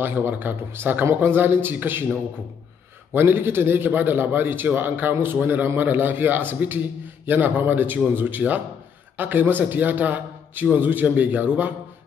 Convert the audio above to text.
Wa barakatuh. Sakamakon zalunci kashi na uku. Wani likita ne yake bada labari cewa an kawo musu wani mara lafiya asibiti yana fama da ciwon zuciya. Aka yi masa tiyata, ciwon zuciyan bai gyaru ba.